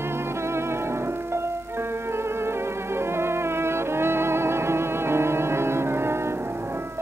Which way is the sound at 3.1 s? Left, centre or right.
Right.